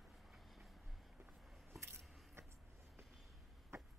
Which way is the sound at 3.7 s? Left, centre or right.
Right.